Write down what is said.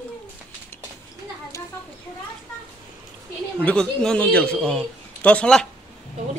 Biko no no jel oh. To sala.